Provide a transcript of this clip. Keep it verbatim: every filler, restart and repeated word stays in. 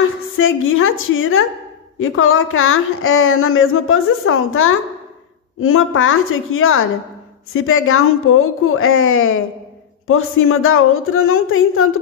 Seguir a tira e colocar é, na mesma posição, tá? Uma parte aqui, olha, se pegar um pouco é, por cima da outra, não tem tanto